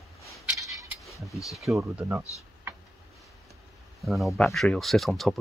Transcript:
and be secured with the nuts. And then our battery will sit on top of